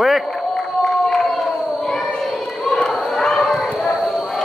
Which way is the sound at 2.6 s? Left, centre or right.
Centre.